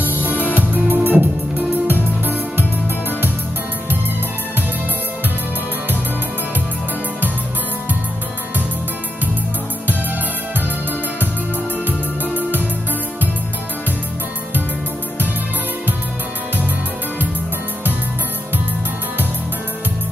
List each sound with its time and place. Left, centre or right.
0.0 s music: right
12.2 s music: left